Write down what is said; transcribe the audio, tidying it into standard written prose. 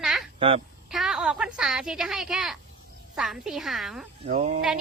นะ ครับ ถ้าออกพรรษาชีจะให้แค่สามสี่หาง โอ้ แต่